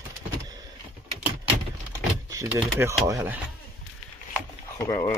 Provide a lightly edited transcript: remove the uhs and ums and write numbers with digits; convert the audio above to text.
直接就可以薅下来。后边我。